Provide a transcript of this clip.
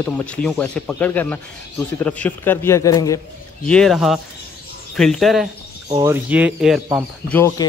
तो मछलियों को ऐसे पकड़ करना दूसरी तरफ शिफ्ट कर दिया करेंगे। ये रहा फिल्टर है और ये एयर पंप जो कि।